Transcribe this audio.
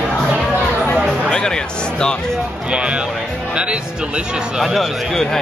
We're going to get stuffed tomorrow morning. That is delicious though. I know, it's good, hey.